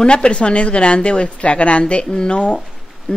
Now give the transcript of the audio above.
Una persona es grande o extra grande no.